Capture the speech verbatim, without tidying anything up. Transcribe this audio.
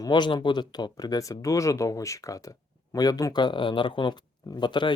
Можна буде, то прийдеться дуже довго чекати. Моя думка е, на рахунок батареї.